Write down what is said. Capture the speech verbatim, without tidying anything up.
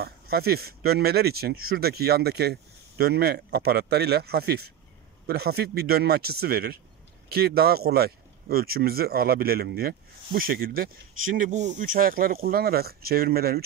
Hafif dönmeler için şuradaki yandaki dönme aparatlarıyla hafif, böyle hafif bir dönme açısı verir ki daha kolay ölçümüzü alabilelim diye. Bu şekilde. Şimdi bu üç ayakları kullanarak çevirmelerin üç